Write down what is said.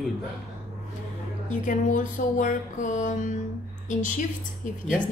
Do it that. You can also work in shifts if it is